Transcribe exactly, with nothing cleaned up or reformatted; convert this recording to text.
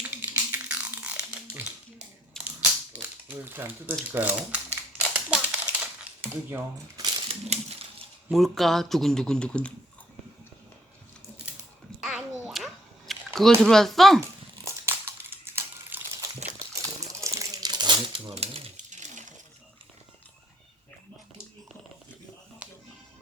왜 이렇게 안 뜯어질까요? 여기요. 뭘까? 두근두근두근. 아니야. 그거 들어왔어? 마그네트만해.